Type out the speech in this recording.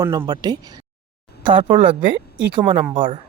নাম্বারটি। তারপর লাগবে ইকামা নাম্বার।